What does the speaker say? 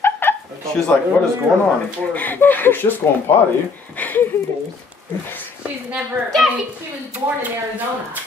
She's like, what is going on? It's just going potty. She's never, I mean, she was born in Arizona.